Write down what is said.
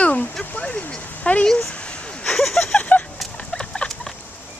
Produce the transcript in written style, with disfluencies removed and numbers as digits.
They're biting me. How do you?